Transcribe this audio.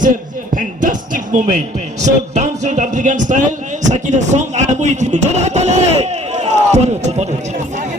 Fantastic moment. So dance with African style, Shakira song, I am with you. জোরে হাততালি। পরে হচ্ছে, পরে হচ্ছে।